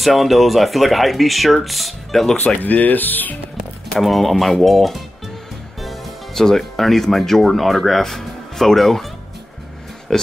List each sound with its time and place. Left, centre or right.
0.0 s speech: centre
2.6 s speech: left
3.9 s speech: centre